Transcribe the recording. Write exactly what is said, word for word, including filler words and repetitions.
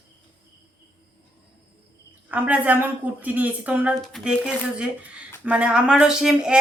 আমরা যেমন কুর্তি নিয়েছি, তোমরা দেখেছো যে মানে আমারও সেম।